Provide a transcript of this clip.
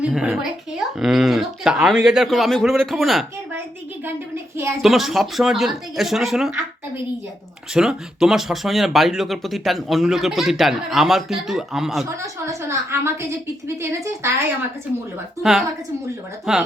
তুমি ভরে ভরে খেয়েও। তা আমি গেজার করবো, আমি ঘুরে ঘুরে খাবো না? লোকের বাড়িতে গিয়ে গানটা বানিয়ে খেয়ে আসবে। তোমার সব সময়ের জন্য শোনো, শোনো। আত্মা বেরিয়ে যায় তোমার। শোনো, তোমার সবসময় যেন বাড়ির লোকের প্রতি টান, অন্য লোকের প্রতি টান, আমার কিন্তু শোনো শোনো শোনো, আমাকে যে পৃথিবীতে এনেছে তারাই আমার কাছে মূল্যবান, তুমি আমার কাছে মূল্যবান না, তুমি।